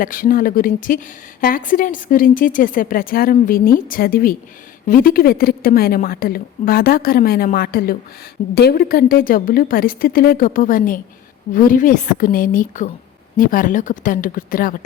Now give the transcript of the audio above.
లక్షణాల గురించి, యాక్సిడెంట్స్ గురించి చేసే ప్రచారం విని చదివి విధికి వ్యతిరేక్తమైన మాటలు, బాధాకరమైన మాటలు, దేవుడి కంటే జబ్బులు పరిస్థితులే గొప్పవని ఉరివేసుకునే నీకు నీ పరలోకపు తండ్రి గుర్తు రావట్లేదు.